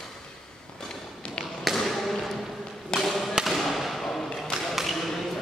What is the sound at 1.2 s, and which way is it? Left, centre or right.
Tap, left.